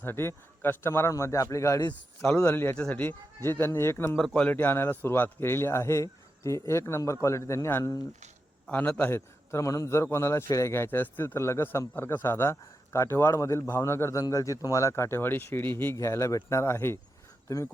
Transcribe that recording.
साठी कस्टमरांमध्ये आपली गाडी चालू झालेली, याच्यासाठी जे त्यांनी एक नंबर क्वालिटी आणायला सुरुवात केलेली आहे, ती एक नंबर क्वालिटी त्यांनी आणत आहेत. तर म्हणून जर कोणाला शेळ्या घ्यायच्या असतील तर लगेच संपर्क साधा. काठेवाडमधील भावनगर जंगलची तुम्हाला काठेवाडी शेळी ही घ्यायला भेटणार आहे. तुम्ही.